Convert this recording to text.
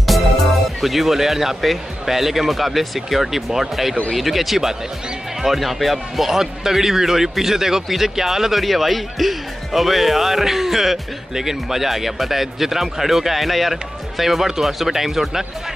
कुछ भी बोलो यार, यहाँ पे पहले के मुकाबले सिक्योरिटी बहुत टाइट हो गई है, जो कि अच्छी बात है। और यहाँ पे आप बहुत तगड़ी भीड़ हो रही है, पीछे देखो, पीछे क्या हालत हो रही है भाई, अबे यार। लेकिन मज़ा आ गया, पता है जितना हम खड़े होकर आए ना यार, सही में बढ़ तो सुबह टाइम से उठना।